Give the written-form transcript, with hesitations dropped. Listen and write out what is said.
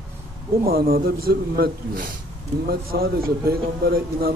Bu manada bize ümmet diyor. Ümmet sadece peygambere inanan.